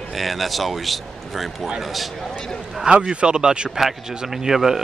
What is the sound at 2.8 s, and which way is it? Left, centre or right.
Speech, centre.